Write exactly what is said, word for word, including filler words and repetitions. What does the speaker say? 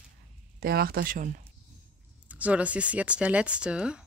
Der macht das schon. So, das ist jetzt der letzte.